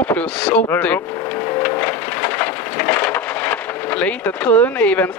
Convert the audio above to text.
Plus 80. Litet krön i vänster.